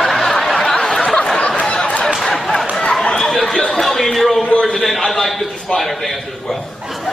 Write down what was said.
Just tell me in your own words, and then I'd like Mr. Spider to answer as well.